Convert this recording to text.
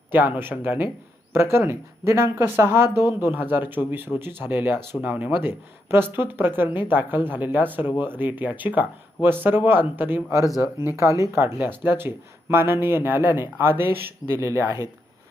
त्या अनुषंगाने प्रकरणी दिनांक 6/2/2024 रोजी झालेल्या सुनावणीमध्ये प्रस्तुत प्रकरणी दाखल झालेल्या सर्व रिट याचिका व सर्व अंतरिम अर्ज निकाली काढले असल्याचे माननीय न्यायालयाने आदेश दिलेले आहेत.